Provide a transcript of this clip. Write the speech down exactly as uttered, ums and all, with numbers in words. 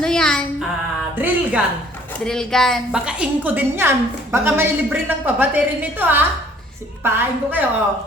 Ano yan? Ah, drill gun. Drill gun. Baka Ingco din yan. Baka may libre ng pabattery nito ha. Sipain ko kayo, oh.